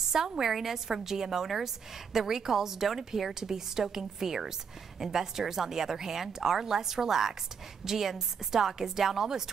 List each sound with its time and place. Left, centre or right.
0.1 s a woman's voice: centre